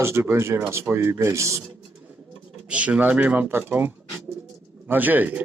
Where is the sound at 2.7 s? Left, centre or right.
Centre.